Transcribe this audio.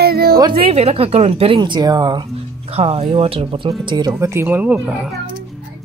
Or je vela kha karon pering che a kha i water bottle ka che ro ka ti mol mol kha.